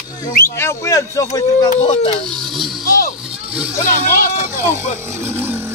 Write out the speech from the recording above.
É o Pedro, só foi trocar de bota. Oh! Olha a moto, pumba!